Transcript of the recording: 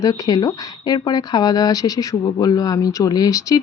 খেলো। এরপরে খাওয়া দাওয়া শেষে শুভ বলল আমি চলে এসেছি।